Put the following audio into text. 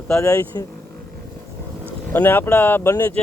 જાય છે. અને આપણા બંને.